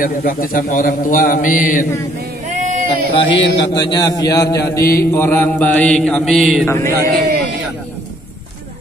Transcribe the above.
Biar berbakti sama orang tua, amin. Yang terakhir katanya biar jadi orang baik, amin. Amin.